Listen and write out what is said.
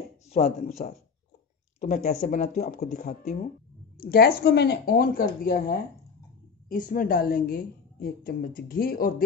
स्वाद अनुसार। तो मैं कैसे बनाती हूँ आपको दिखाती हूँ। गैस को मैंने ऑन कर दिया है। इसमें डालेंगे 1 चम्मच घी और।